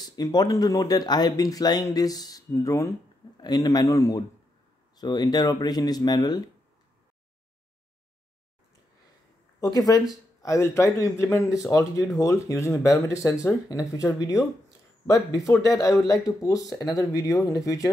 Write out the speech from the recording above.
It's important to note that I have been flying this drone in the manual mode. So entire operation is manual. Okay friends, I will try to implement this altitude hold using a barometric sensor in a future video. But before that, I would like to post another video in the future.